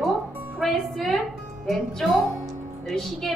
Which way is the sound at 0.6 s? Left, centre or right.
Centre.